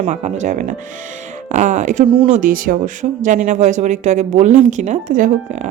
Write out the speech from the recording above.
মাখানো যাবে না। একটু নুনও দিয়েছি অবশ্য, জানি না ভয়েস ওভার একটু আগে বললাম কি না, তো যাই হোক।